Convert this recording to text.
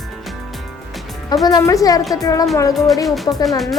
അപ്പോൾ നമ്മൾ ചേർത്തിട്ടുള്ള മുളക് പൊടി ഉപ്പൊക്കെ നന്നായി.